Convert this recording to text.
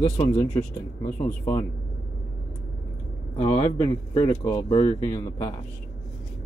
This one's interesting. This one's fun. Now, I've been critical of Burger King in the past.